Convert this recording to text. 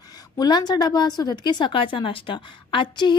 मुलांचा डबा असू देत की सकाळचा नाश्ता, आजची ही.